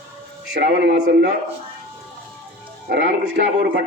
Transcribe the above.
శ్రావణ మాసంలో రామకృష్ణాపూర్.